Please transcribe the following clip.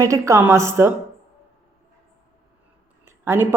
काम असतं. आणि.